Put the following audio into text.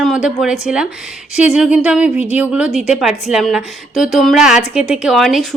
মধ্যে পড়েছিলাম, সেই জন্য কিন্তু আমি ভিডিওগুলো দিতে পারছিলাম না। তো তোমরা আজকে থেকে অনেক।